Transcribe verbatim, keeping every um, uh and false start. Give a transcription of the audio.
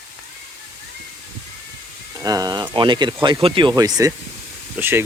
অনেকের ক্ষয়ক্ষতিও হয়েছে। তো সেই।